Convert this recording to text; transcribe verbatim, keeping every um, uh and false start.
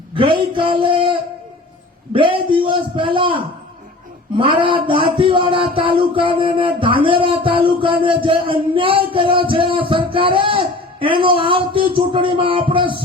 ગઈકાલે બે દિવસ પહેલા મારા દાંતીવાડા તાલુકાને ને ધાનેરા તાલુકાને જે અન્યાય કર્યો છે આ સરકારે, એનો આવતી ચૂંટણીમાં આપણે.